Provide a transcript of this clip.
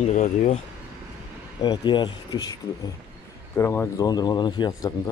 Lira diyor. Evet, diğer küçük gramajlı dondurmaların fiyatlarında.